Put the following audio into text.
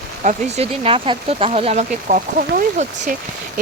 Office যদি না থাকতো তাহলে আমাকে কখনোই হচ্ছে।